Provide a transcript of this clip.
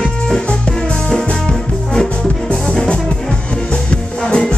(no speech)